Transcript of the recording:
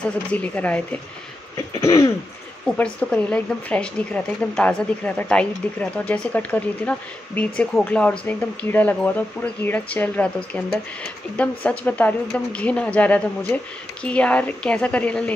सब्ज़ी लेकर आए थे। ऊपर से तो करेला एकदम फ्रेश दिख रहा था, एकदम ताज़ा दिख रहा था, टाइट दिख रहा था, और जैसे कट कर रही थी ना, बीच से खोखला और उसमें एकदम कीड़ा लगा हुआ था और पूरा कीड़ा चल रहा था उसके अंदर। एकदम सच बता रही हूँ, एकदम घिन आ जा रहा था मुझे कि यार कैसा करेला।